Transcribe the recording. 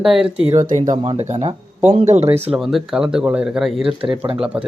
2025ஆம் ஆண்டுக்கான பொங்கல் ரேஸில் வந்து கலந்து கொள்ள இருக்கிற இரு திரைப்படங்களை பற்றி.